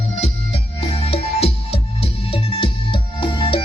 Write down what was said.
(no speech)